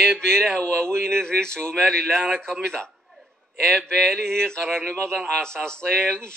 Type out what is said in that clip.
Ee beelaha waaweyn ee reer Somalilandna ka mid ah, ee beelihii qarannimadan aasaastay ee.